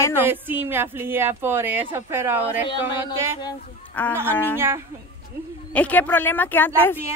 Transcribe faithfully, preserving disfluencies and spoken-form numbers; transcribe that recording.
Antes sí me afligía por eso, pero ahora es como que... Ajá. No, niña. Es que el problema es que antes...